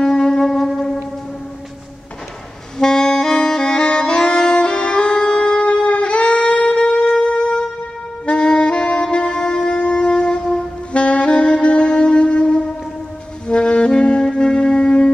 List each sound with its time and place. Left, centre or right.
0.0 s shofar: centre
2.8 s saxophone: centre
7.2 s wind instrument: left
8.3 s saxophone: left
13.5 s music: left